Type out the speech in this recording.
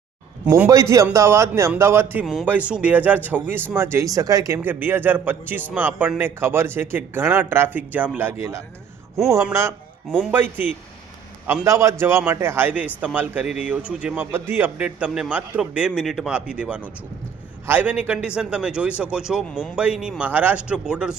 મુંબઈથી અમદાવાદ ને અમદાવાદથી મુંબઈ શું 2026માં જઈ શકાય? કેમ કે 2025માં આપણને ખબર છે કે ઘણા ટ્રાફિક જામ લાગેલા. હું હમણાં મુંબઈથી અમદાવાદ જવા માટે હાઈવે ઇસ્તેમાલ કરી રહ્યો છું, જેમાં બધી અપડેટ તમને માત્ર 2 મિનિટમાં આપી દેવાનો છું. હાઈવેની કન્ડિશન તમે જોઈ શકો છો. મુંબઈની મહારાષ્ટ્ર બોર્ડર.